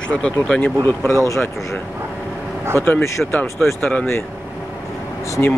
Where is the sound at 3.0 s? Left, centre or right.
Left.